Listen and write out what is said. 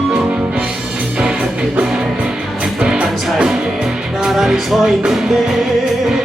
하늘 아래 땅 사이에 나란히 서 있는데.